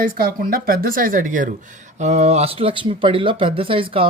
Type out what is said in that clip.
Size కాకుండా పెద్ద size అడిగారు. అష్టలక్ష్మి పడిలో పెద్ద సైజ్.